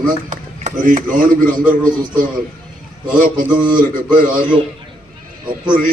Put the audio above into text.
మరి ఈ గ్రౌండ్ మీరు అందరూ కూడా చూస్తూ ఉన్నారు. దాదాపు 1976లో అప్పుడు.